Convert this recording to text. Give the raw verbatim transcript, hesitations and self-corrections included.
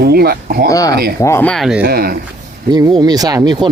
งละเหาะ เออ มานี่ เหาะมานี่ เออ มีงูมีสร้างมีคน